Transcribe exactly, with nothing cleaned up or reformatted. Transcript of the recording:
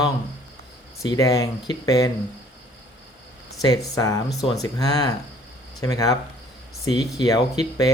อง สีแดงคิดเป็น เศษสามส่วนสิบห้าใช่ไหมครับ สีเขียวคิดเป็น